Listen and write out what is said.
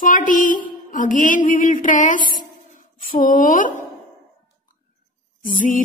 40. Again we will trace 4 0.